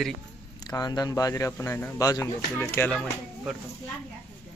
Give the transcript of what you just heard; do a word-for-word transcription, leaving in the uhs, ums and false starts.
कांदा आणि बाजरी आपण आहे ना भाजून घेतलेले तेलामध्ये परतून.